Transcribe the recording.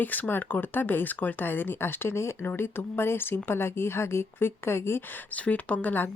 Mix ಮಾಡಿಕೊಡ್ತಾ ಬೇಯಿಸ್ಕೊಳ್ತಾ ಇದ್ದೀನಿ ಅಷ್ಟೇ. ನೋಡಿ, ತುಂಬಾ ಸಿಂಪಲ್ಲಾಗಿ ಹಾಗೆ ಕ್ವಿಕ್ಕಾಗಿ ಸ್ವೀಟ್ ಪೊಂಗಲ್.